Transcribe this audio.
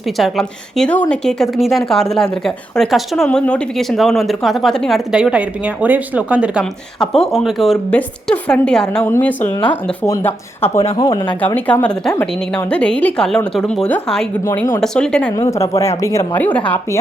ஸ்பீச்சாக இருக்கலாம், ஏதோ ஒன்று கேட்கறதுக்கு நீ தான் எனக்கு ஆறுதலாக இருந்திருக்க. ஒரு கஷ்டம் வரும்போது நோட்டிஃபிகேஷன் தான் ஒன்று வந்திருக்கும், அதை பார்த்துட்டு நீங்கள் அடுத்து டைவர்ட் ஆயிருப்பீங்க, ஒரே விஷயத்தில் உட்காந்துருக்காங்க. அப்போது உங்களுக்கு ஒரு பெஸ்ட் ஃப்ரெண்டு யாருன்னா உண்மையை சொல்லணும்னா அந்த ஃபோன் தான். அப்போ நான் உன்னை நான் கவனிக்காமல் இருந்துட்டேன், பட் இன்றைக்கி நான் வந்து டெய்லி காலைல ஒன்று தொடும்போது hi good morning உன்ட்ட சொல்லிட்டு நான் இனிமேல் தொட போகிறேன் அப்படிங்கிற மாதிரி ஒரு ஹாப்பியாக.